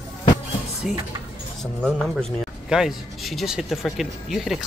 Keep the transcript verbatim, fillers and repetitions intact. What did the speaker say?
Let's see. Some low numbers, man. Guys, she just hit the freaking... You hit a